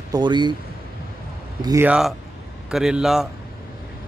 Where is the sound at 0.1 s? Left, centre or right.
Centre.